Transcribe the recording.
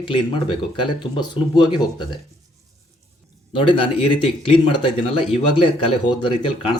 Clean ಮಾಡಬೇಕು. ಕಲೆ ತುಂಬ ಸುಲಭವಾಗಿ ಹೋಗ್ತದೆ. ನೋಡಿ, ನಾನು ಈ ರೀತಿ ಕ್ಲೀನ್ ಮಾಡ್ತಾ ಇದ್ದೀನಲ್ಲ, ಇವಾಗಲೇ ಕಲೆ ಹೋದ ರೀತಿಯಲ್ಲಿ ಕಾಣಿಸ್ತಾ.